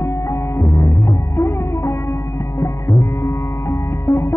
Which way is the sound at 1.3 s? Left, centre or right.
Left.